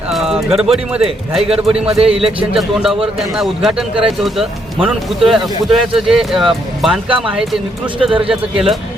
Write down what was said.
गडबडीमध्ये, घाई गडबडीमध्ये इलेक्शनच्या तोंडावर त्यांना उद्घाटन करायचं होतं, म्हणून पुतळ्याचं जे बांधकाम आहे ते निकृष्ट दर्जाचं केलं.